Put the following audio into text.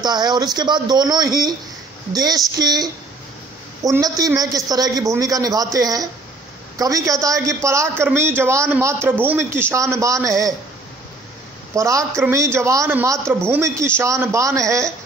है और इसके बाद दोनों ही देश की उन्नति में किस तरह की भूमिका निभाते हैं। कवि कहता है कि पराक्रमी जवान मातृभूमि की शान बान है, पराक्रमी जवान मातृभूमि की शान बान है।